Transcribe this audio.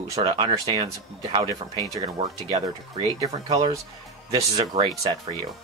Sort of understands how different paints are going to work together to create different colors, this is a great set for you.